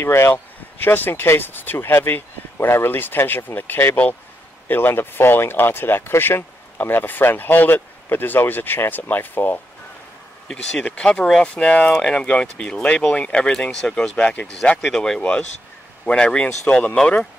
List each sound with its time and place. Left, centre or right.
0.0 s speech: left
0.3 s speech: left
10.8 s speech: left
14.1 s speech: left
14.5 s speech: centre